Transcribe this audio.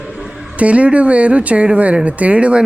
తెలియడం వేరు, చేయడం వేరండి. తెలియడం.